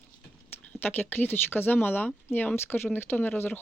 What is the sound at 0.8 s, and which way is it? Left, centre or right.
Speech, left.